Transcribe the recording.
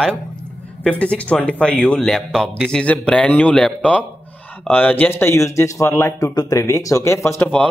5625U laptop. This is a brand new laptop. Just I use this for like 2 to 3 weeks. Okay, first of all,